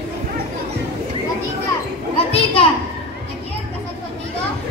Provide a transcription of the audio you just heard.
Ratita, ratita, ¿te quieres casar conmigo?